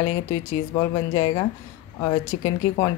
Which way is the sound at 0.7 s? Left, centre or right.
Centre.